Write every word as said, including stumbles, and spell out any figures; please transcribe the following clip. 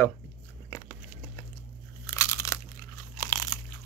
Go.